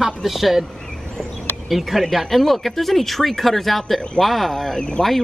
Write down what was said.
Top of the shed and cut it down. And look, if there's any tree cutters out there, why are you